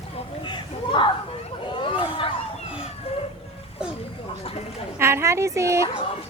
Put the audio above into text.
ท่าที่สี่